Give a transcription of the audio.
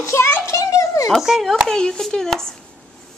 I can do this. Okay, you can do this.